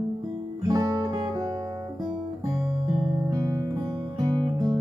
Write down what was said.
(no speech)